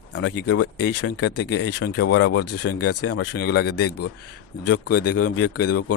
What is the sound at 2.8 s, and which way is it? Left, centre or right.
Speech, left.